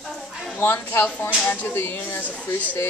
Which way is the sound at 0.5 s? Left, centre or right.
Left.